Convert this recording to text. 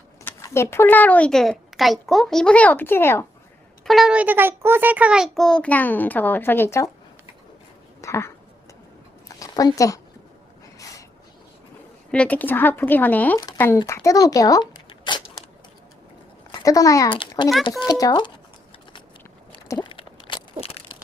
이게 폴라로이드가 있고, 이 보세요, 비키세요. 폴라로이드가 있고 셀카가 있고 그냥 저게 있죠. 자, 첫 번째 를 보기 전에 일단 다 뜯어놓을게요. 다 뜯어놔야 꺼내기가 쉽겠죠.